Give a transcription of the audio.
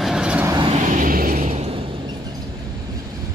(no speech)